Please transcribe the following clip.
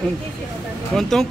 Untung.